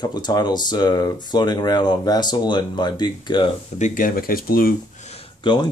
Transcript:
Couple of titles floating around on Vassal and my big Gamercase Blue going.